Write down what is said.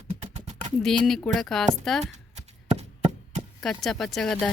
దీన్ని కూడా కాస్త కచ్చపచ్చగా.